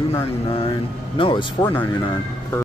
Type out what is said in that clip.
$2.99. No, it's $4.99 per.